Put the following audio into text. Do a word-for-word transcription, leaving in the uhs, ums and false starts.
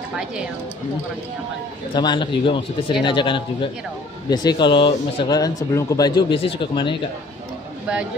Siapa aja yang aku ngerasa nyaman. Sama anak juga maksudnya, sering ngajak Iya dong. Anak juga. Iya dong. Biasanya kalau misalkan sebelum ke Bajo biasanya suka kemana ya, Kak? Bajo.